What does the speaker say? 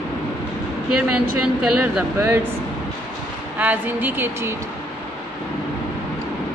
Here mentioned color the birds as indicated.